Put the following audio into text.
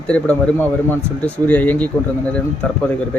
திரைப்படம் வருமா வருமான்னு சொல்லிட்டு சூர்யா இயங்கி கொண்டிருந்த நிலையில் தற்போதைய ஒரு